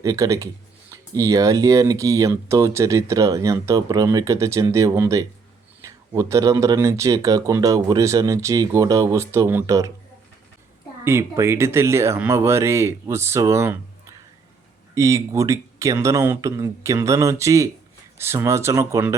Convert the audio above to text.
ఇక్కడికి. ఈ ఆలయానికి ఎంతో చరిత్ర, ఎంతో ప్రాముఖ్యత చెంది ఉంది. ఉత్తరాంధ్ర నుంచి కాకుండా ఒరిస్సా నుంచి కూడా వస్తూ ఉంటారు. ఈ పైడితల్లి అమ్మవారి ఉత్సవం ఈ గుడి కిందన ఉంటుంది. కింద నుంచి సింహాచలం కొండ.